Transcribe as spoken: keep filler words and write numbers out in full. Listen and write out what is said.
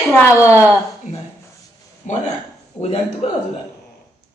खुराव. नाही मोना, उद्या आणतो बघा तुला.